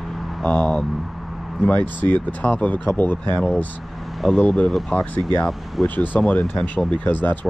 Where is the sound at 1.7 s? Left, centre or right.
Left.